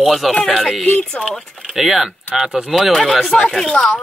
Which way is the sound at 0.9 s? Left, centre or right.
Left.